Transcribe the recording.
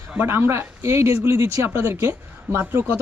But আমরা এই ড্রেসগুলি দিচ্ছি আপনাদেরকে মাত্র কত?